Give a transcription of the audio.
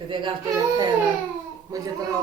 ते घालते खायला. म्हणजे तर.